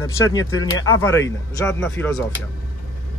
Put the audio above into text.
Przednie, tylnie, awaryjne. Żadna filozofia.